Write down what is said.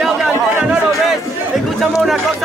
De antena, no lo ves. Escúchame una cosa.